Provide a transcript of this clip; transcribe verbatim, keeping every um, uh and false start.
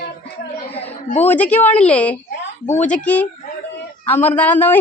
പൂജയ്ക്ക് പോണില്ലേ? പൂജയ്ക്ക് അമൃതാനന്ദ.